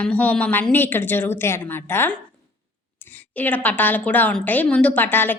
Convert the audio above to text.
హోమం అన్నీ ఇక్కడ జరుగుతాయి అన్నమాట. ఇక్కడ పటాలు కూడా ఉంటాయి. ముందు పటాలకి.